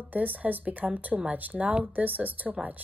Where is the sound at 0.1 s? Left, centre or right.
Right.